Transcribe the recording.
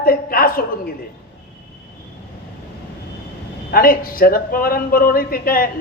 ते का सोडून गेले? आणि शरद पवारांबरोबरही ते काय?